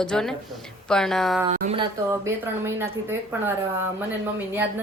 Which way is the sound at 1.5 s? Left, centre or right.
Right.